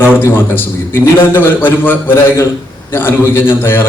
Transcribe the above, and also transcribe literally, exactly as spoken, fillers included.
പ്രാവർത്തികമാക്കാൻ ശ്രമിക്കും. പിന്നീട് അതിന്റെ വരുമ്പോൾ വരായികൾ ഞാൻ അനുഭവിക്കാൻ ഞാൻ തയ്യാറാണ്.